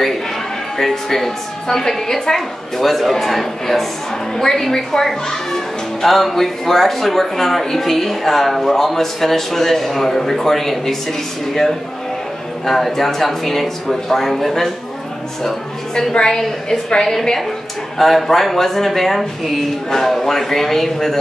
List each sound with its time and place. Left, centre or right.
0.7 s speech: centre
2.8 s speech: centre
16.2 s speech: centre